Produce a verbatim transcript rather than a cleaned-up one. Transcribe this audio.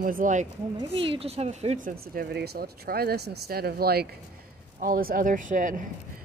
Was like, well, maybe you just have a food sensitivity, so let's try this instead of like all this other shit.